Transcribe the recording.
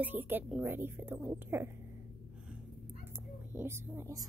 He's getting ready for the winter. You're so nice.